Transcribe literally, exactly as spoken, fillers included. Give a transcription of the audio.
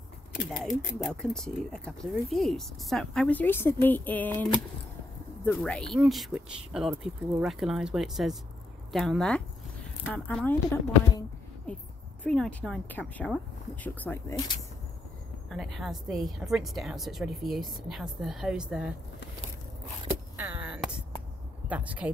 Hello, and welcome to a couple of reviews. So I was recently in The Range, which a lot of people will recognise when it says down there, um, and I ended up buying a three ninety-nine camp shower, which looks like this, and it has the, I've rinsed it out so it's ready for use, and has the hose there, and that's cable.